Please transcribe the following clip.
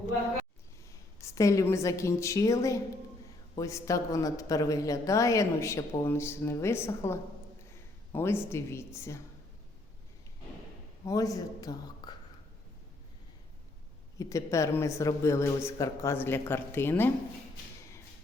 Стелю ми закінчили. Ось так вона тепер виглядає, ну ще повністю не висохла. Ось дивіться. Ось отак. І тепер ми зробили ось каркас для картини.